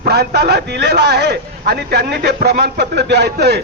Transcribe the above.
प्रांताला दिलेलं आहे आणि त्यांनी ते प्रमाणपत्र द्यायचंय.